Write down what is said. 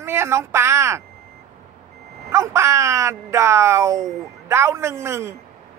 เนี่ยน้องปลา ดาว11